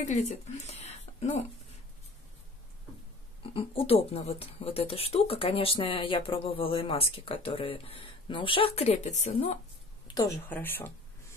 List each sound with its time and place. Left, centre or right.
0.0 s speech: left
3.4 s speech: left
10.1 s speech: centre